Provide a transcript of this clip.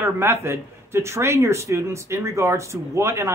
Method to train your students in regards to what an